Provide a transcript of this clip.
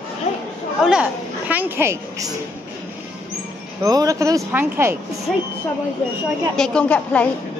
Oh look, pancakes. Oh, look at those pancakes. The plates are right there. Shall I get Yeah, go and get a plate.